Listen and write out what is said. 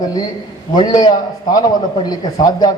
ಒಳ್ಳೆಯ ಸ್ಥಾನವನ್ನು ಪಡಲಿಕ್ಕೆ ಸಾಧ್ಯ.